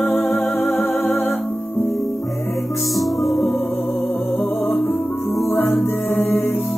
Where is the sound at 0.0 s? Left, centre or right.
Left.